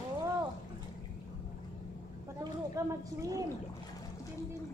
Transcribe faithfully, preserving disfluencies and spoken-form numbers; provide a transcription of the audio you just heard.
Oo. Paturo ka mag-swim. Din din.